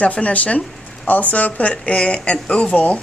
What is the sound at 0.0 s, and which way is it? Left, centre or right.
Speech, left.